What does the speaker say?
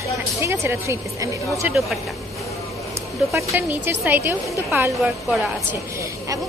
হ্যাঁ, ঠিক আছে, এটা three piece. And এটা হচ্ছে দোপাট্টা। দোপাট্টার নিচের সাইডেও কিন্তু পার্ল ওয়ার্ক করা আছে এবং